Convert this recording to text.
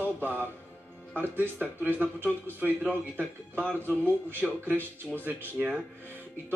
Osoba, artysta, który jest na początku swojej drogi, tak bardzo mógł się określić muzycznie i to.